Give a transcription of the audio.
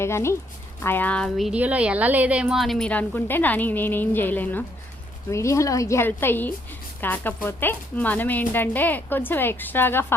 కానీ ఆయా వీడియోలో ఎలా లేదేమో అని మీరు అనుకుంటే దానికి నేనేం చేయలేను. వీడియోలో వెళ్తాయి, కాకపోతే మనం ఏంటంటే కొంచెం ఎక్స్ట్రాగా.